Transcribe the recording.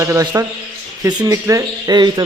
Arkadaşlar kesinlikle E vitamini.